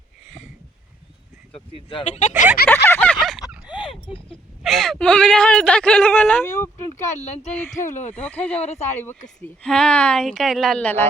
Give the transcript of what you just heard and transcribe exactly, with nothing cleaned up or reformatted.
तर ती झाड. मम्मीने हळद दाखवलं मला. मी उपटून काढलं आणि त्यांनी ठेवलं होतं. हो, ह्याच्यावरच आळी बघ कसली. हा, हे काय लाल लाल.